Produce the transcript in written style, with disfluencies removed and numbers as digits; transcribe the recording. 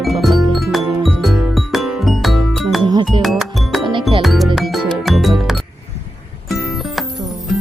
পাপাকে মাঝে মাঝে, মাঝে মাঝে ও অনেক হেল্প করে দিচ্ছে ওর পাপাকে। তো।